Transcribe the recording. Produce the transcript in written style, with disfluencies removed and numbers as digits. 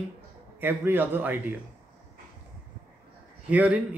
every other ideal. Herein